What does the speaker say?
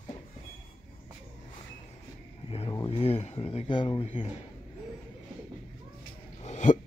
We got over here. What do they got over here?